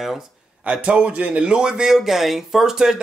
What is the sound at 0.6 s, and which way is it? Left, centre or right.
A man's voice, centre.